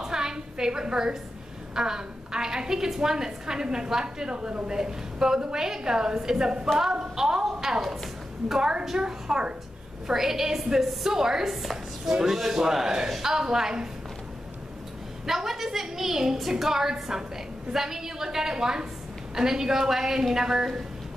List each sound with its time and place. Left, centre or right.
0.0 s a sound: centre
1.8 s a woman's voice: centre
15.2 s a woman's voice: centre